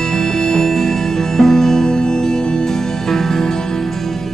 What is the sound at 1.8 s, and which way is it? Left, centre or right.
Music, left.